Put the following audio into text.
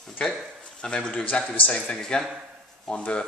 Okay, and then we'll do exactly the same thing again on the